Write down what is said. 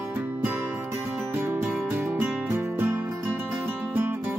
(no speech)